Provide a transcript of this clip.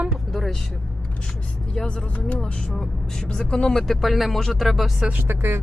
До речі, щось я зрозуміла, що щоб зекономити пальне, може, треба все ж таки.